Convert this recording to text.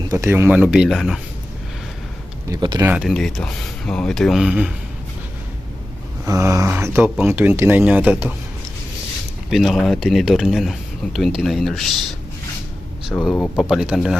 Pati yung manubila, no. Lipat rin natin dito. Oh, ito yung ito pang 29 yata to. Pinaka tinidor niya, no, pang 29ers. So papalitan na.